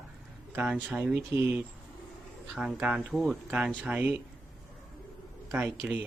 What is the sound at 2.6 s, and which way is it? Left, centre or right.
Speech, centre.